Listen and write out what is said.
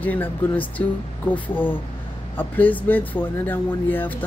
I'm gonna still go for a placement for another one year after.